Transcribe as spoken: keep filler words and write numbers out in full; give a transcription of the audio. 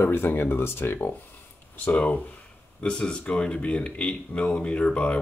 Everything into this table. So this is going to be an eight millimeter by